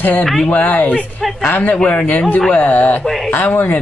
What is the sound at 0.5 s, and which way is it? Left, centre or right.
Speech, left.